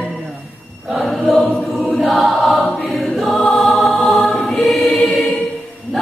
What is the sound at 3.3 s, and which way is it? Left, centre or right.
Music, centre.